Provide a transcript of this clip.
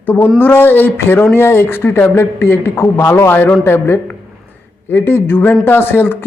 তো বন্ধুরা, এই ফেরোনিয়া এক্সটি ট্যাবলেটটি একটি খুব ভালো আয়রন ট্যাবলেট। এটি জুভেন্টাস হেলথ।